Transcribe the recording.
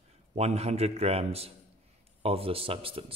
100 grams of the substance.